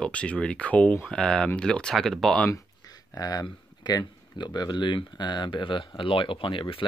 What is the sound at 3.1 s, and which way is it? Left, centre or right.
Speech, left.